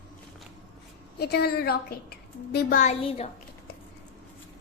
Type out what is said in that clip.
এটা হলো rocket, Diwali rocket.